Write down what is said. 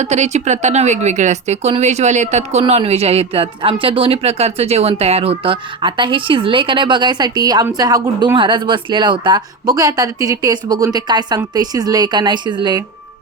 तऱ्हेची प्रथा ना वेगवेगळी असते. कोण व्हेजवाले येतात, कोण नॉनव्हेजवाले येतात. आमच्या दोन्ही प्रकारचं जेवण तयार होतं. आता हे शिजले का नाही बघायसाठी आमचा हा गुड्डू महाराज बसलेला होता. बघूया आता तिची टेस्ट बघून ते काय सांगते, शिजले का नाही शिजले.